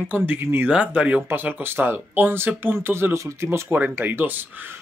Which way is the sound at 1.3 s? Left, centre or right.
Right.